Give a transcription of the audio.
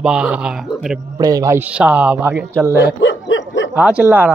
मेरे बड़े भाई साहब आगे चल रहे। हाँ चिल्ला रहा।